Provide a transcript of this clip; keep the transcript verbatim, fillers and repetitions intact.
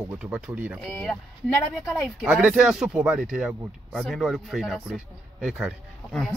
Gwe tuba tuliira ku Era nalabye ka live ke. Agaleeta ya supu oba aleeta ya gundi? Agenda wali ku Feina akule. Eh, kale. Ya.